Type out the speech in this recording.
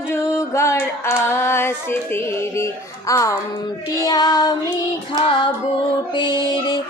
অজগর আসে তেরে, আমটি আমি খাবো পেরে।